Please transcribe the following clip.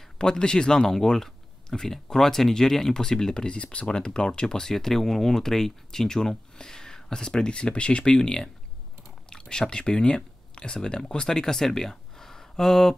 Poate dă și Islanda un gol. În fine, Croația, Nigeria, imposibil de prezis, se poate întâmpla orice, poate să fie 3-1, 1-3, 5-1. Astea sunt predicțiile pe 16 iunie. 17 iunie, ia să vedem. Costa Rica, Serbia.